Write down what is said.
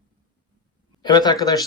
Evet arkadaşlar.